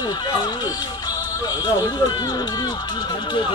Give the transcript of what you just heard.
없지. 야, 우리가 우리 지금 단체.